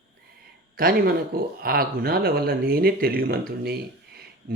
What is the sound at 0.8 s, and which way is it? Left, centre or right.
Speech, right.